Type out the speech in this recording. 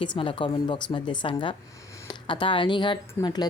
मला कॉमेंट बॉक्समध्ये सांगा. आता आळणी घाट म्हटलं.